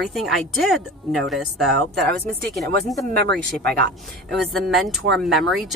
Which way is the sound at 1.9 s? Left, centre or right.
Right.